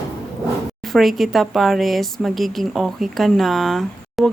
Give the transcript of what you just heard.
Free kita, pares, magiging okay ka na. Huwag.